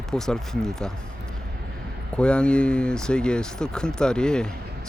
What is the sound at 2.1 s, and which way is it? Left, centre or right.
Speech, centre.